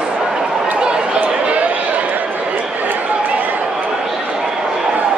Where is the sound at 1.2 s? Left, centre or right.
Right.